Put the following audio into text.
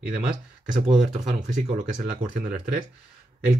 y demás, que se puede destrozar un físico, lo que es en la cuestión del estrés. El